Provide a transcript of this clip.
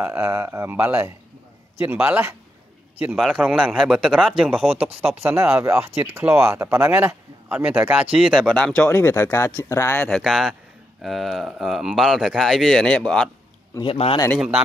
អំបិលហើយជាតិអំបិលណាជាតិអំបិលក្នុងហ្នឹងហើយបើទឹករត់យើងបង្ហូរទុកស្តុបសិនទៅឲ្យវាអស់ជាតិក្លរតែប៉ុណ្្នឹងឯណាអត់មានត្រូវការជីតែបើដាំចកនេះវាត្រូវការរ៉ែត្រូវការអំបិលត្រូវការអីវានេះបើអត់នេះបាននេះខ្ញុំដាំ។